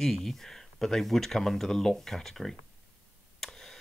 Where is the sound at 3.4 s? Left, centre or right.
Centre.